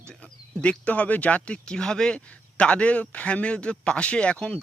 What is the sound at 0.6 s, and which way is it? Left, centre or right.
Speech, centre.